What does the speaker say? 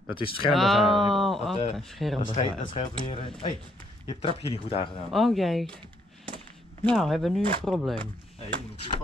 Dat is schermbeveiliging. Oh, oké, schermbeveiliging. Dat scheelt weer. Hey, je hebt het trapje niet goed aangedaan. Oh jee. Nou, hebben we nu een probleem. Nee, je moet hem goed.